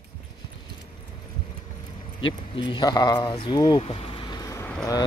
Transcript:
Yep. Ja, super.